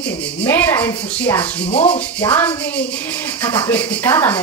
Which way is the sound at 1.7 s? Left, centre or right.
Left.